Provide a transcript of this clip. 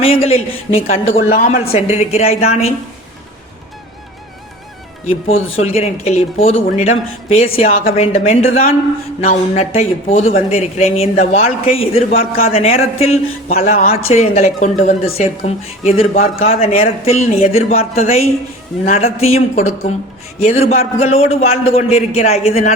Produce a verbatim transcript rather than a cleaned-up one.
சமயங்களில் நீ கண்டுகொள்ளாமல் சென்றிருக்கிறாய் தானே? இப்போது சொல்கிறேன் கேள். இப்போது உன்னிடம் பேசி ஆக வேண்டும் என்றுதான் நான் உன்னட்ட இப்போது வந்திருக்கிறேன். இந்த வாழ்க்கை எதிர்பார்க்காத நேரத்தில் பல ஆச்சரியங்களை கொண்டு வந்து சேர்க்கும். எதிர்பார்க்காத நேரத்தில் நீ எதிர்பார்த்ததை நடத்தியும் கொடுக்கும். எதிர்பார்ப்புகளோடு வாழ்ந்து கொண்டிருக்கிறாய். இது.